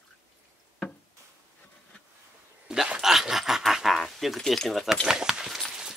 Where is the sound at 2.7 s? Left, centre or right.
Centre.